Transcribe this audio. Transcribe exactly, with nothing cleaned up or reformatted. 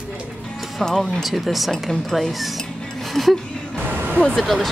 Fall into the sunken place. Was a delicious.